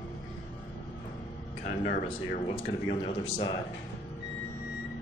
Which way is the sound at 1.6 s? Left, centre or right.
Left.